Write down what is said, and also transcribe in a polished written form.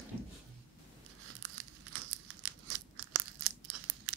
(no speech)